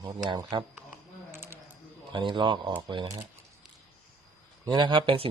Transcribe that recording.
งดงามครับ อันนี้ลอกออกเลยนะฮะ นี่นะครับเป็นสิน